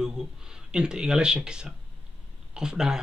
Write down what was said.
Joogo inta igala shakisa qof dhahaya.